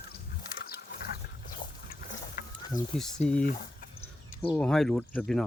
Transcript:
หลังที่สี่ โอ้ ฮอยหลุดแล้วพี่น้อง